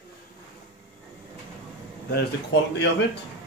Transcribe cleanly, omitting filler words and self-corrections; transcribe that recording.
There's the quality of it.